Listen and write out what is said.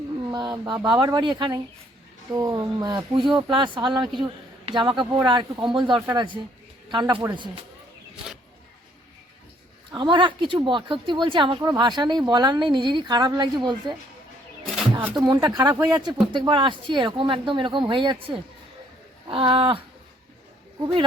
বাবার বাড়ি এখানেই তো। পুজো প্লাস ভাবলাম কিছু জামা কাপড় আর একটু কম্বল দরকার আছে, ঠান্ডা পড়েছে। আমার আর কিছু সত্যি বলছি, আমার কোনো ভাষা নেই, বলার নেই, নিজেরই খারাপ লাগছে বলতে। আর তো মনটা খারাপ হয়ে যাচ্ছে, প্রত্যেকবার আসছি এরকম একদম এরকম হয়ে যাচ্ছে। খুবই।